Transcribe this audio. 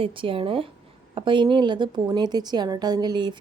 തെച്ചിയാണ്. അപ്പോൾ ഇനിയുള്ളത് പൂനെ തെച്ചിയാണ് കേട്ടോ. അതിന്റെ ലീഫ്.